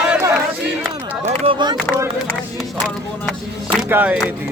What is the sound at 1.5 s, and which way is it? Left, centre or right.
Speech, right.